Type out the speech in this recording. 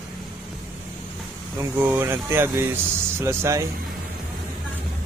Nunggu nanti habis selesai.